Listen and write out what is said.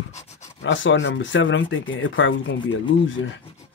When I saw number 7, I'm thinking it probably was going to be a loser.